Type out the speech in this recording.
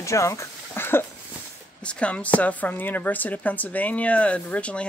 Junk. This comes from the University of Pennsylvania. It originally